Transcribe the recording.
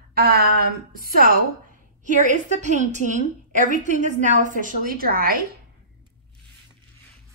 So here is the painting. Everything is now officially dry.